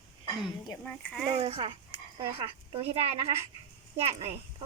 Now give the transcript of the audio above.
เยอะมากค่ะโรยค่ะโรยค่ะโรยให้ได้นะคะ ยากหน่อยเพราะ